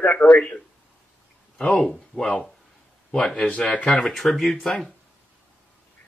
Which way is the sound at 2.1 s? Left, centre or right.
Left.